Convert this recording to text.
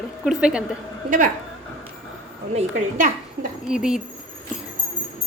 ಕುಡಿಸ್ಬೇಕಂತೆ. ಇಂದ ಬಾ ಅವನ್ನ ಈ ಕಡೆ ಇಂದ ಇಂದ. ಇದು.